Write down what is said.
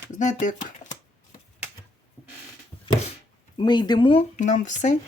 Знаєте, як ми йдемо, нам все.